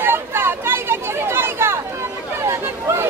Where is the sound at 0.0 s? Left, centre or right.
Right.